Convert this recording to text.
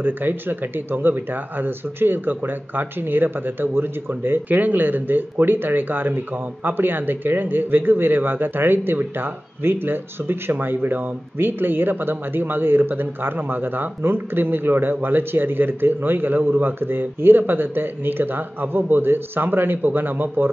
ஒரு கயிற்றுல கட்டி தொங்க விட்டா அதை சுற்றி இருக்கக்கூட காற்றின் ஈரப்பதத்தை உறிஞ்சி கொண்டு கிழங்குல இருந்து கொடி தழைக்க ஆரம்பிக்கும். அப்படி அந்த கிழங்கு வெகு விரைவாக தழைத்து விட்டா வீட்டுல சுபிக்ஷமாகிவிடும். வீட்டுல ஈரப்பதம் அதிகமாக இருப்பதன் காரணமாக தான் நுண்கிருமிகளோட வளர்ச்சி அதிகரித்து நோய்களை உருவாக்குது. ஈரப்பதத்தை நீக்க தான் அவ்வப்போது சாம்பிராணி புகை நம்ம போடுறோம்.